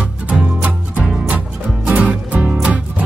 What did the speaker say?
(no speech)